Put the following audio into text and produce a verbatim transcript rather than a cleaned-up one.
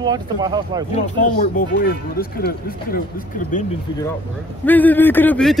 Walked into my house like, you know, phone work both ways, bro. This could have, this could have, this could have been been figured out, bro. This could have been.